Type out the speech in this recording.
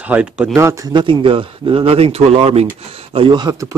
Height, but nothing too alarming. You'll have to put